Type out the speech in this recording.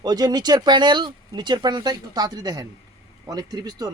ওই যে নিচের প্যানেলটা একটু তাড়াতাড়ি দেখেন, অনেক থ্রি পিস তো।